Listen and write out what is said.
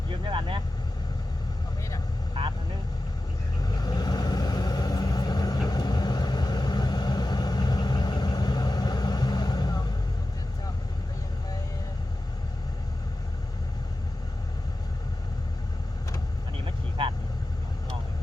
ยืมจักอันเนี่ย เอาไปเฮ็ดหยัง ขาดอันนึง อันนี้มันขี้คร้านนี่ ลอง